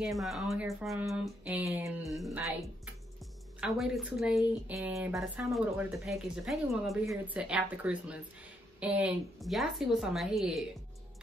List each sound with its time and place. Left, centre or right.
0.0 s a woman's voice: centre